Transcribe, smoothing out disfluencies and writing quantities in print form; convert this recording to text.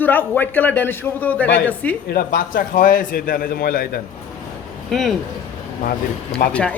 জোড়া white colour Danish কবুতর দেখা যাচ্ছে। এটা বাচ্চা খাওয়াইছে, দেন এই যে ময়লা, এই দেন। মাদির। আচ্ছা।